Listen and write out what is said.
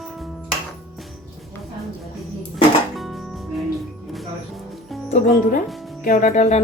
তো বন্ধুরা, কেওড়া ডাল।